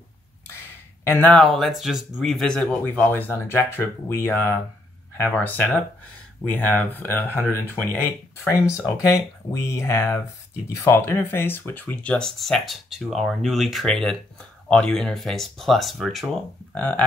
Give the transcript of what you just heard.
And now let's just revisit what we've always done in JackTrip. We have our setup. We have 128 frames, okay. We have the default interface, which we just set to our newly created audio interface plus virtual.